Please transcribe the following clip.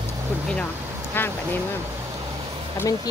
คุณพี่น้อง ทางไปในเมือง ถ้าแม่น